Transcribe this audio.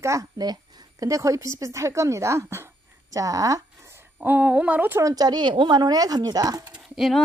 네. 근데 거의 비슷비슷할 겁니다. 자, 55,000원짜리 5만원에 갑니다. 얘는.